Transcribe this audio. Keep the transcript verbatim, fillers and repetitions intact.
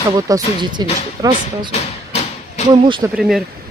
Кого-то осудить или что-то. Раз сразу. Мой муж, например,